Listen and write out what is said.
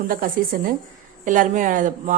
சுண்டக்காய் சீசனு எல்லாருமே அதை.